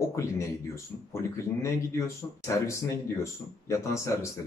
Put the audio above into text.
O kliniğe gidiyorsun, polikliniğe gidiyorsun, servisine gidiyorsun, yatan servislere.